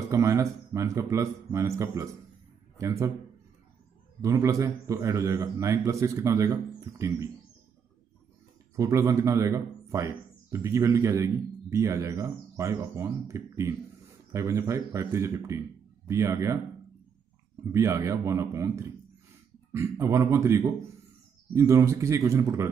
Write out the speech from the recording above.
का minus, minus का plus, minus का प्लस, कैंसिल, दोनों प्लस है तो ऐड हो जाएगा। 9 प्लस 6 कितना हो जाएगा 15b, 4 plus 1 कितना हो जाएगा 5, तो b की वैल्यू क्या आ जाएगी, b आ जाएगा 5/15, 5 1 5, 5 3 15, b आ गया 1/3। अब 1/3 को इन दोनों में से किसी इक्वेशन पुट कर।